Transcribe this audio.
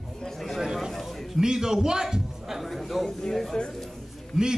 Neither what? Neither.